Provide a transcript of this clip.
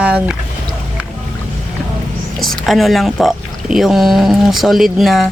Ano lang po, yung solid na.